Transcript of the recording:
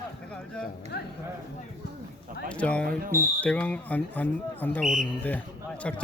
자, 대강 안다고 그러는데.